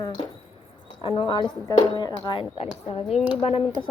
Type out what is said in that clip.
Ano, alis din kami mamaya, kakain at alis na kami. Yung iba namin.